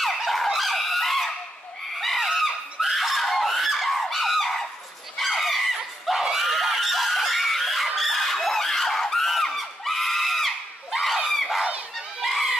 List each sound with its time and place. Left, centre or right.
0.0 s fowl: centre
2.0 s a sound: centre
4.0 s fowl: centre
5.1 s a sound: centre
6.3 s screaming: centre
11.3 s crowd: centre
12.2 s goose: centre